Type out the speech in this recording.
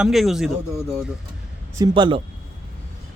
ನಮಗೆ ಯೂಸ್ ಇದು. ಹೌದು ಹೌದು ಹೌದು. ಸಿಂಪಲ್ಲು.